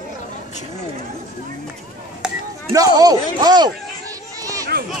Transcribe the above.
No, oh, oh!